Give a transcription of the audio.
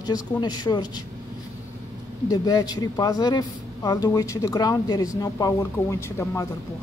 Just going to short the battery positive all the way to the ground. There is no power going to the motherboard.